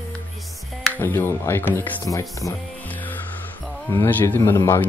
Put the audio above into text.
Әлде ол iCon X-ті айтты ма? Мына жерде, міне, магнит.